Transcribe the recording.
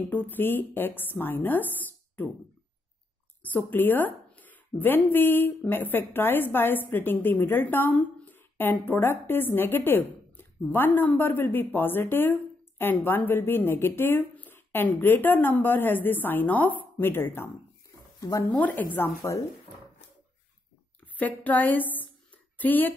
Into 3x minus 2. So clear? When we factorize by splitting the middle term and product is negative, one number will be positive and one will be negative, and greater number has the sign of middle term. One more example. Factorize 3x.